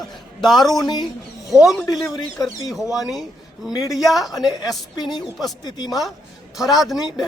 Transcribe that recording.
દારૂની home delivery કરતી હોવાની મીડિયા અને એસપીની ઉપસ્થિતિમાં થરાદની.